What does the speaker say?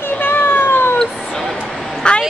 Mouse! Hi,